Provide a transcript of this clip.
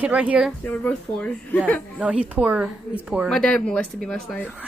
Kid right here. Yeah, we're both poor. Yeah. No, he's poor. He's poor. My dad molested me last night.